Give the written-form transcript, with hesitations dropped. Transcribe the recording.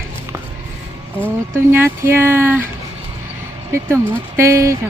Kuv tub nyab thiab peb tuaj mus ua teb rau